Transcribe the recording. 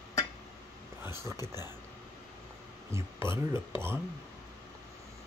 Guys, look at that. You butter the bun?